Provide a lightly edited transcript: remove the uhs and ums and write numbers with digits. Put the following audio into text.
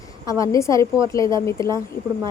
అవన్నీ సరిపోవట్లేదా మిథిల? ఇప్పుడు.